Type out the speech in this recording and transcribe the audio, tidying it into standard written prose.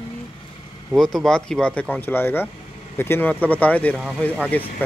वो तो बात की बात है कौन चलाएगा, लेकिन मतलब बताए दे रहा हूँ आगे से।